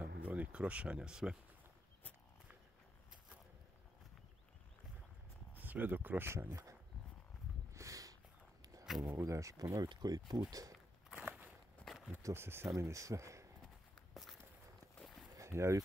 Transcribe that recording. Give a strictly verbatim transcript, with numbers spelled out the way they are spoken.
Do onih krošanja sve. Sve do krošanja. Ovo ovdje još ponovit koji put. I to se samine sve. Ja.